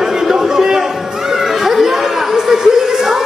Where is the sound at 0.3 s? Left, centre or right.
Centre.